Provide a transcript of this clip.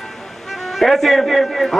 ऐसी।